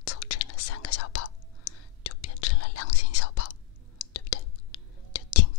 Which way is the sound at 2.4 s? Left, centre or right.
Left.